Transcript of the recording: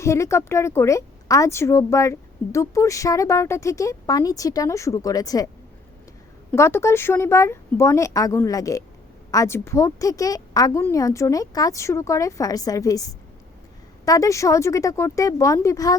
হেলিকপ্টারে করে আজ রোববার দুপুর 12:30 থেকে পানি ছিটানো শুরু করেছে। গতকাল শনিবার বনে আগুন লাগে। আজ ভোর থেকে আগুন নিয়ন্ত্রণে কাজ শুরু করে ফায়ার সার্ভিস। তাদের সহযোগিতা করতে বন বিভাগ।